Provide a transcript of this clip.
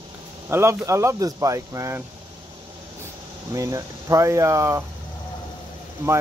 I love this bike, man. I mean, probably my